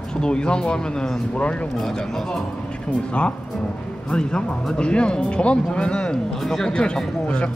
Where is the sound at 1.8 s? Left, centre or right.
Centre.